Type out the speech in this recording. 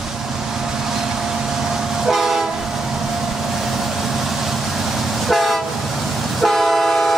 (no speech)